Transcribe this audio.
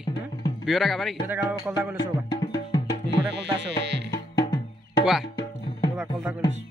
বিহু এটা গাবা নেকি? বিহু এটা গাব, কল এটা কৰি লৈছোঁ ৰ'বা। মোৰ কল এটা আছে ৰ'বা। কোৱা। ৰ'বা, কল এটা কৰি লৈছোঁ।